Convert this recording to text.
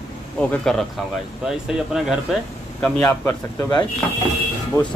Okay कर रखा हूँ गाइस। तो ऐसे ही अपने घर पे कमी आप कर सकते हो गाइस। बहुत।